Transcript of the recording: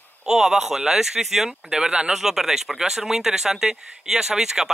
o abajo en la descripción. De verdad, no os lo perdáis porque va a ser muy interesante y ya sabéis que a